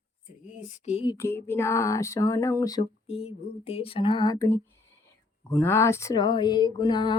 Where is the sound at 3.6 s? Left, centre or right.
Left.